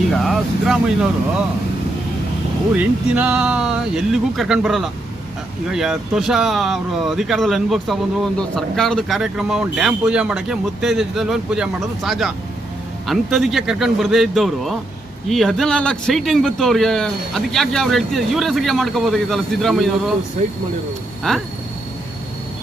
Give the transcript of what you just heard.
ಈಗ ಸಿದ್ದರಾಮಯ್ಯನವರು ಅವ್ರ ಹೆಂಡ್ತಿನ ಎಲ್ಲಿಗೂ ಕರ್ಕೊಂಡು ಬರಲ್ಲ. ಈಗ 10 ವರ್ಷ ಅವರು ಅಧಿಕಾರದಲ್ಲಿ ಅನುಭವಿಸ್ತಾ ಬಂದರು. ಒಂದು ಸರ್ಕಾರದ ಕಾರ್ಯಕ್ರಮ, ಒಂದು ಡ್ಯಾಮ್ ಪೂಜೆ ಮಾಡೋಕ್ಕೆ ಮುತ್ತೈದೆ ಜೊತೆಲಿ ಒಂದು ಪೂಜೆ ಮಾಡೋದು ಸಹಜ. ಅಂಥದಕ್ಕೆ ಕರ್ಕೊಂಡು ಬರದೇ ಇದ್ದವರು ಈ 14 ಸೈಟ್ ಹೆಂಗೆ ಬಂತು ಅವ್ರಿಗೆ? ಅದಕ್ಕೆ ಯಾಕೆ ಅವ್ರು ಹೇಳ್ತೀವಿ, ಇವ್ರ ಹೆಸರಿಗೆ ಮಾಡ್ಕೋಬೋದಾಗಿತ್ತಲ್ಲ ಸಿದ್ದರಾಮಯ್ಯನವರು. ಸೈಟ್ ಮಾಡಿರೋದು. ಹಾಂ.